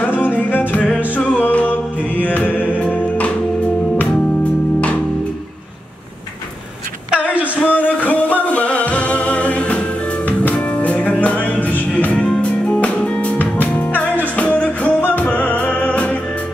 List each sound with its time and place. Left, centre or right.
0.2 s music: left
0.7 s music: left
1.4 s music: left
7.1 s a sound: right
7.4 s a sound: left
8.0 s music: left